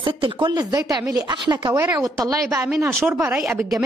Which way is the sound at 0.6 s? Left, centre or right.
Right.